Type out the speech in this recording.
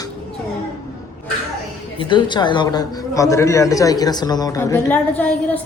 ഇത് ചായ നോക്കട്ടെ, മധുരം ഇല്ലാണ്ട് ചായക്ക് രസമുണ്ടോ നോക്കട്ടെ. അതല്ലാണ്ട് ചായക്ക് രസം.